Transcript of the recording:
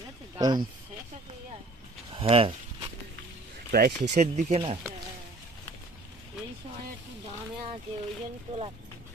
কম। হ্যাঁ, প্রায় শেষের দিকে না। এই সময় একটু দামে আছে, ওই জন্য তোলা।